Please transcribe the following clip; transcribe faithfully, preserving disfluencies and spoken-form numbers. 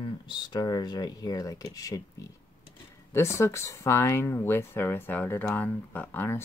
Stars right here like it should be. This looks fine with or without it on, but honestly,